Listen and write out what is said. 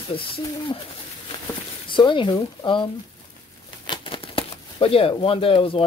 The seam. So anywho, but yeah, one day I was